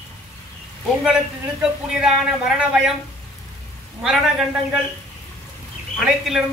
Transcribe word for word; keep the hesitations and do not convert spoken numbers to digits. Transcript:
உங்களுக்கு இருக்கக்கூடியதான மரண பயம், மரண கண்டங்கள் அனைத்திலிருந்து.